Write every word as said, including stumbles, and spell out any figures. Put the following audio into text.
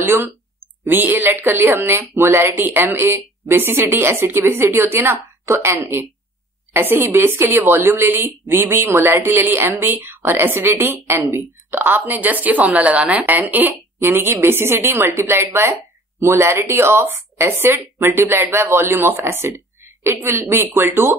Volume V A late कर लिया हमने, molarity M A, basicity acid की बेसिसिटी होती है ना, तो एन ए। ऐसे ही बेस के लिए वॉल्यूम ले ली V B, molarity ले ली एम बी और acidity N B. तो आपने जस्ट ये फॉर्मूला लगाना है, एन ए यानी कि basicity multiplied by molarity of acid multiplied by volume of acid, it will be equal to।